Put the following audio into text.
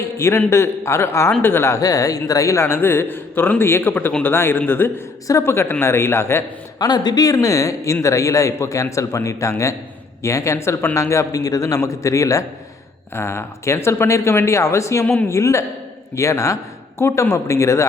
2 ஆண்டுகளாக இந்த ரயிலானது தொடர்ந்து இயக்கப்பட்டு கொண்டு தான் இருந்தது, சிறப்பு கட்டண ரயிலாக. ஆனால் திடீர்னு இந்த ரயிலை இப்போ கேன்சல் பண்ணிட்டாங்க. ஏன் கேன்சல் பண்ணாங்க அப்படிங்கிறது நமக்கு தெரியல. கேன்சல் பண்ணியிருக்க வேண்டிய அவசியமும் இல்லை. ஏன்னா கூட்டம் அப்படிங்கிறது.